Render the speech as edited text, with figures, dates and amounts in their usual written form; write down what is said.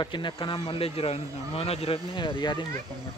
Rakkinni akkanaa ammallee jiran ammoo jiran yaadeen beekamu.